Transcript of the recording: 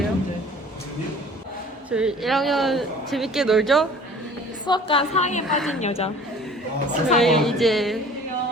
저희 1학년 재밌게 놀죠? 수학과 사랑에 빠진 여자. 저희 이제.